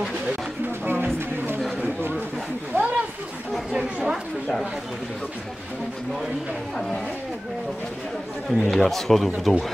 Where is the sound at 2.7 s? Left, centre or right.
Right.